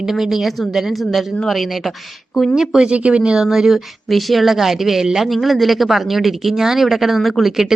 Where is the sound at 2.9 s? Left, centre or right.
Right.